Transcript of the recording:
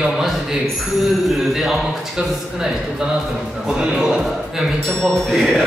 いや、マジでクールであんま口数少ない人かなって思ってたんですけど、いや、めっちゃ怖くて。